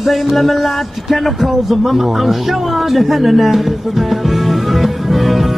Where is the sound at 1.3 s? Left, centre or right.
Centre.